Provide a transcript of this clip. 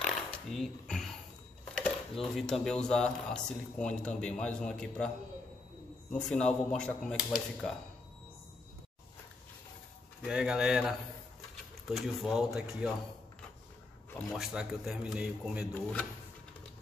E resolvi também usar a silicone também, mais um aqui pra... No final eu vou mostrar como é que vai ficar. E aí galera, tô de volta aqui, ó, pra mostrar que eu terminei o comedouro.